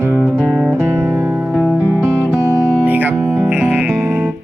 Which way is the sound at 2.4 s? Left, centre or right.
Left.